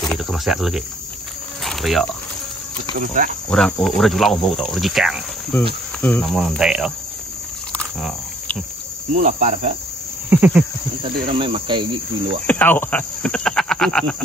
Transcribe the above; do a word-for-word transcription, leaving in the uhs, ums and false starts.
Jadi tu kemasak tu lagi. Riak. Orang orang julau bau tau, orang jikang. Nama entek tau. Ha. Mu lapar pak. Tadi orang main makan lagi kilo. Tahu.